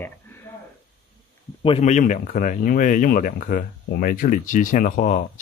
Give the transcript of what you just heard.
为什么用两颗呢？因为用了两颗，我们这里接线的话。